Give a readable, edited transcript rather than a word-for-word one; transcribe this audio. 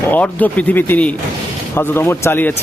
অর্ধ পৃথিবী তিনি হযরত ওমর চালিয়েছেন।